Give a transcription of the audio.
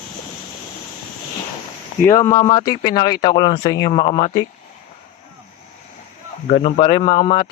Yeah, mga kamatik, pinakita ko lang sa inyo, mga kamatik. Ganun pa rin, mga kamatik.